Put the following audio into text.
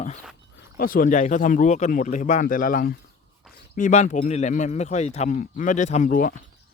ก็ส่วนใหญ่เขาทำรั้วกันหมดเลยบ้านแต่ละหลัง มีบ้านผมนี่แหละไม่ค่อยทำไม่ได้ทำรั้ว